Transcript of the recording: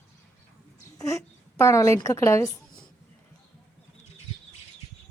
પાણો લઈને ખખડાવીશ.